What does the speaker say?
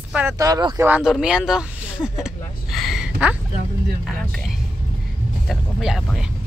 Para todos los que van durmiendo. ¿Ah? Ya prendí el flash. Ah, ok. Ya lo apagué.